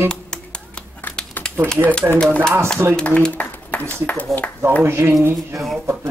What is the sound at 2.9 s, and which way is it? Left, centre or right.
Speech, centre.